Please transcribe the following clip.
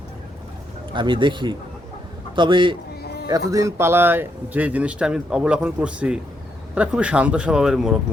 আমি দেখি। তবে এতদিন পালায় যে জিনিসটা আমি অবলোকন করছি, তারা খুবই শান্ত স্বভাবের মোরগ।